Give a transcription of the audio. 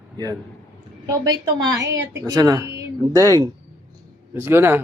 Yan. Ikaw ba'y tumae, Ate Nasaan na? Andeng! Let's go na.